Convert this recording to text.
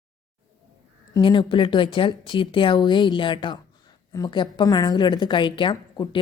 ഇങ്ങനെ ഉപ്പിലിട്ട് വെച്ചാൽ ചീത്തയാവുകയില്ല കേട്ടോ. നമുക്ക് എപ്പം വേണമെങ്കിലും എടുത്ത് കഴിക്കാം.